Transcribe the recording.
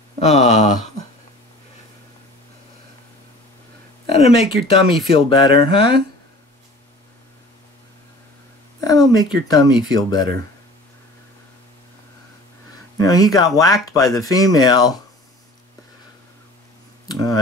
Ah. That'll make your tummy feel better, huh? That'll make your tummy feel better. You know, he got whacked by the female.